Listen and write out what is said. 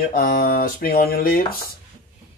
Spring onion leaves.